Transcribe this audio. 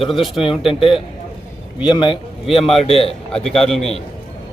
దురదృష్టం ఏమిటంటే విఎంఆర్డీఏ అధికారులని.